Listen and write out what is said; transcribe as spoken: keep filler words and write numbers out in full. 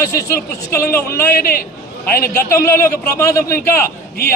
ఆశీస్సులు పుష్కలంగా ఉన్నాయని ఆయన గతంలోనే ఒక ప్రమాదం ఇంకా ఈ.